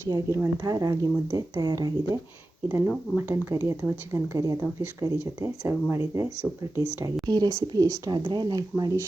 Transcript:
ಆಗಿರುವಂಥ ರಾಗಿ ಮುದ್ದೆ ತಯಾರಾಗಿದೆ. ಇದನ್ನು ಮಟನ್ ಕರಿ ಅಥವಾ ಚಿಕನ್ ಕರಿ ಅಥವಾ ಫಿಶ್ ಕರಿ ಜೊತೆ ಸರ್ವ್ ಮಾಡಿದರೆ ಸೂಪರ್ ಟೇಸ್ಟ್ ಆಗಿದೆ. ಈ ರೆಸಿಪಿ ಇಷ್ಟ ಆದರೆ ಲೈಕ್ ಮಾಡಿ.